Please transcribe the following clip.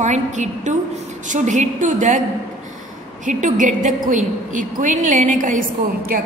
Point hit to should hit to get the queen. ये queen लेने का इसको क्या?